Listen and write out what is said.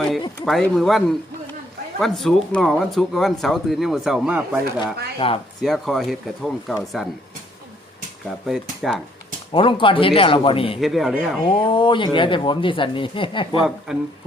ไปมื้อวันศุกร์เนาะ วันศุกร์กับวันเสาร์ ตื่นยามมื้อเช้ามาไปก็ ครับ เสียคอเฮ็ดกระทงเก้าชั้น ก็ไปจ้าง โอ้ ลุงกรเฮ็ดแล้วเหรอบ่นี่ เฮ็ดแล้วแล้ว โอ้ ยังเหลือแต่ผมที่สันนี่ พวกอัน